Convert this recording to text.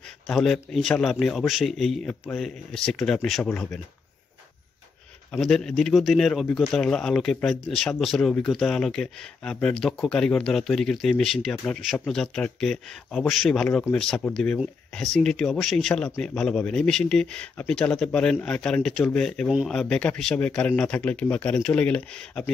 তাহলে ইনশাআল্লাহ আপনি অবশ্যই এই সেক্টরে আপনি সফল হবেন। আমাদের দীর্ঘদিনের অভিজ্ঞতার আলোকে, প্রায় 7 বছরের অভিজ্ঞতার আলোকে আপনার দক্ষ কারিগর দ্বারা তৈরিকৃত এই মেশিনটি আপনার স্বপ্নযাত্রাকে অবশ্যই ভালো রকমের সাপোর্ট দেবে এবং হ্যাচিং রেটটি অবশ্যই ইনশাআল্লাহ আপনি ভালো পাবেন। এই মেশিনটি আপনি চালাতে পারেন, কারেন্টে চলবে এবং ব্যাকআপ হিসাবে কারেন্ট না থাকলে কিংবা কারেন্ট চলে গেলে আপনি।